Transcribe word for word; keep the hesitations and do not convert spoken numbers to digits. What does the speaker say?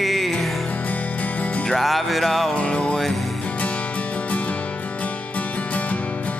Drive it all away.